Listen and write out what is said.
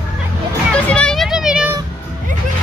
Tuh si nanya tuh video.